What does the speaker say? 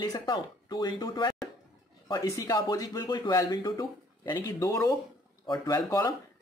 लिख सकता हूँ 2 × 12, और इसी का अपोजिट बिल्कुल 12 × 2, यानी कि 2 रो और 12 कॉलम।